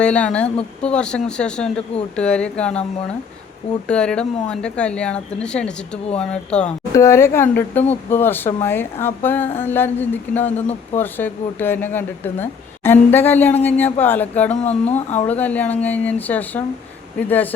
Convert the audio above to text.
ാണ് 30 വർഷങ്ങൾക്ക് ശേഷം എന്റെ കൂട്ടുകാരിയെ കാണാൻ പോണ്. കൂട്ടുകാരിയുടെ മോന്റെ കല്യാണത്തിന് ക്ഷണിച്ചിട്ട് പോവാണ് കേട്ടോ. കൂട്ടുകാരെ കണ്ടിട്ട് 30 വർഷമായി. അപ്പം എല്ലാവരും ചിന്തിക്കണ്ടാവും എന്താ 30 വർഷമായി കൂട്ടുകാരനെ കണ്ടിട്ടെന്ന്. എന്റെ കല്യാണം കഴിഞ്ഞാൽ പാലക്കാടും വന്നു. അവൾ കല്യാണം കഴിഞ്ഞതിന് ശേഷം വിദേശ.